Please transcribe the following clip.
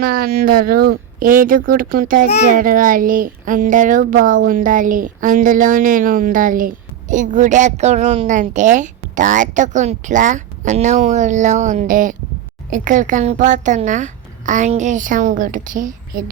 అందరూ ఏది కోరుకుంటే జరగాలి, అందరూ బాగుండాలి, అందులో నేను ఉండాలి. ఈ గుడి ఎక్కడ ఉందంటే తాతకుంట్ల అన్న ఊర్లో ఉంది. ఇక్కడ కనపడుతున్న ఆంజనేయ స్వామి గుడికి.